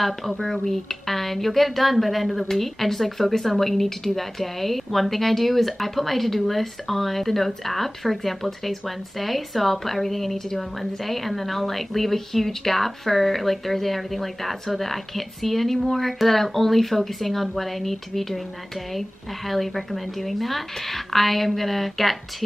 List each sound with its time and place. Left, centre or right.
0.0 s a woman's voice: centre